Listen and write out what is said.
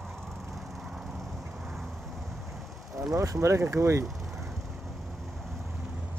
Waa nolosha Maraykanka wey.